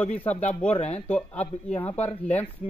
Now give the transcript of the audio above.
भी शब्द आप बोल रहे हैं तो आप यहाँ पर लेंस।